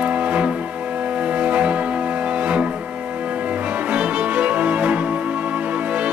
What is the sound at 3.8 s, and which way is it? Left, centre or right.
Music, right.